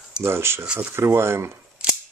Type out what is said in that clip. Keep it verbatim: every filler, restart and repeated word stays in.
Дальше открываем.